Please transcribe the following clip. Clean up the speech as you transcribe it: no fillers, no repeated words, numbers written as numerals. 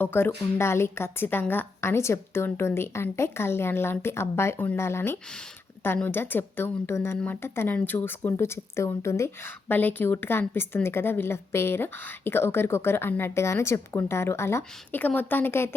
ఒకరు ఉండాలి ఖచ్చితంగా అని చెప్తూ ఉంటుంది. అంటే కళ్యాణ్ లాంటి అబ్బాయి ఉండాలని తనుజ చెప్తూ ఉంటుందన్నమాట. తనని చూసుకుంటూ చెప్తూ ఉంటుంది. భలే క్యూట్గా అనిపిస్తుంది కదా వీళ్ళ పేరు. ఇక ఒకరికొకరు అన్నట్టుగానే చెప్పుకుంటారు అలా. ఇక మొత్తానికైతే.